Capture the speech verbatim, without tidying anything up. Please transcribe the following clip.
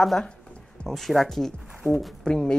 Vamos tirar aqui o primeiro.